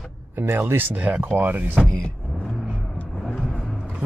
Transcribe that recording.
And now listen to how quiet it is in here.